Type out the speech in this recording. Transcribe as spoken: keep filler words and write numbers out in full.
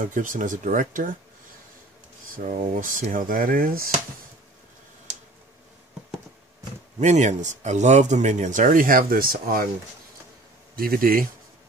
Gibson as a director. So we'll see how that is. Minions. I love the Minions. I already have this on D V D.